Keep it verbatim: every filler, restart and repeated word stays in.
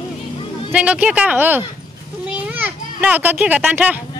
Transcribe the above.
Trên có kia cả ừ. Nào có kia cả tan thôi.